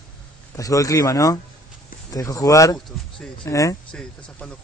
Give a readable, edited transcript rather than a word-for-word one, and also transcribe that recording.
Te ayudó el clima, ¿no? Te dejó jugar. Justo, sí, ¿Eh? Sí, está zafando.